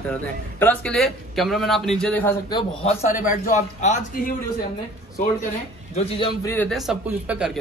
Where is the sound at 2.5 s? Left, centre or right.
Left.